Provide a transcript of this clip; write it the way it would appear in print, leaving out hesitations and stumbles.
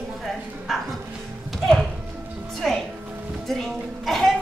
7, 8. 1, 2, 3 en.